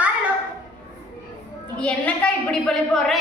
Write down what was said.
காரணம். என்னக்கா இப்படி பழி போடுற?